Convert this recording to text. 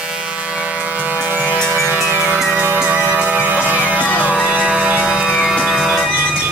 (no speech)